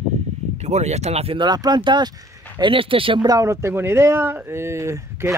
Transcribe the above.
Que bueno, ya están haciendo las plantas. En este sembrado no tengo ni idea. Que era.